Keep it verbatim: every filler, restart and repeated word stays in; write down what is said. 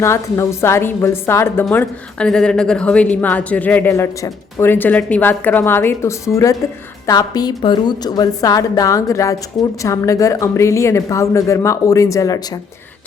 નવસારી, વલસાડ, દમણ અને દાદરાનગર હવેલીમાં આજે રેડ એલર્ટ છે. ઓરેન્જ એલર્ટની વાત કરવામાં આવે તો સુરત, તાપી, ભરૂચ, વલસાડ, ડાંગ, રાજકોટ, જામનગર, અમરેલી અને ભાવનગરમાં ઓરેન્જ એલર્ટ છે.